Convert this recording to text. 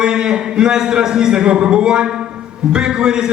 Найстрашніших випробувань бик виріс.